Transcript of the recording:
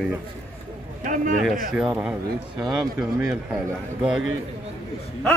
اللي هي السيارة هذه سهام 800 الحالة، باقي.